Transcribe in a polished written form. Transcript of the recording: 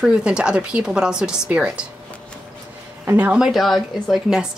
Truth and to other people, but also to spirit. And now my dog is like nesting.